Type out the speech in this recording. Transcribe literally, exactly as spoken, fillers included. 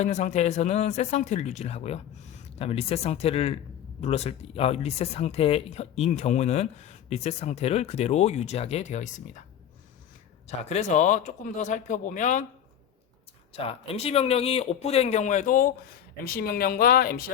있는 상태에서는 set 상태를 유지를 하고요. 그다음에 리셋 상태를 눌렀을 때, 아, 리셋 상태인 경우는 리셋 상태를 그대로 유지하게 되어 있습니다. 자, 그래서 조금 더 살펴보면, 자, MC 명령이 off된 경우에도 MC 명령과 MC